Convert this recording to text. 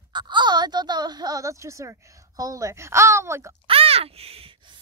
Oh, I thought that was, oh, that's just her holder. Oh my god. Ah!